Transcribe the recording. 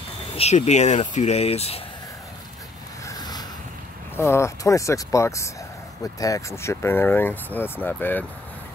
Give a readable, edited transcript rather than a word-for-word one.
It should be in a few days. 26 bucks with tax and shipping and everything, so that's not bad.